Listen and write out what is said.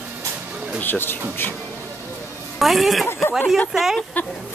It's just huge. What do you say?